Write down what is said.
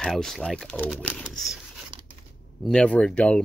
House like always. Never a dull